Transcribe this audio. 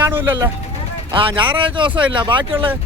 കാണൂലല്ലോ. ആ ഞായറാഴ്ച ദിവസം ഇല്ല, ബാക്കിയുള്ള.